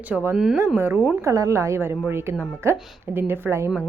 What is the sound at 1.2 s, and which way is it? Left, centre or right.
A woman's voice, right.